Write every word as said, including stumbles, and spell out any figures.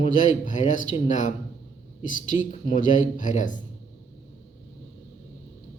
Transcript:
Mosaic ভাইরাসটির নাম Streak mosaic virus.